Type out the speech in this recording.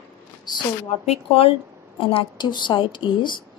So what we call an active site is